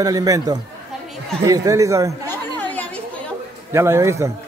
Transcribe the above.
El invento. ¿Y usted, Elizabeth? Ya lo había visto yo. ¿Ya lo había visto?